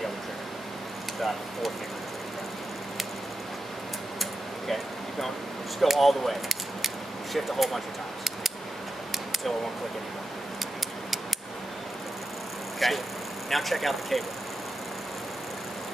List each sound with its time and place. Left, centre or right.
4.2 s a sound: centre
5.8 s speech: centre
12.7 s vehicle: centre
13.5 s speech: centre